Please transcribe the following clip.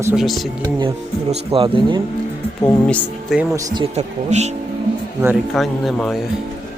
Уже сидіння розкладені, по вмістимості також нарікань немає.